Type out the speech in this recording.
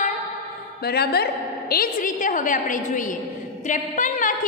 બરાબર? એ જ રીતે હવે આપણે જોઈએ, 53માંથી.